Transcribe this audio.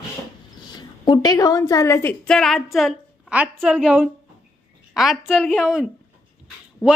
कुठे घेऊन चाललाय ते? चल आज, चल आज, चल घेऊन, आज चल घेऊन.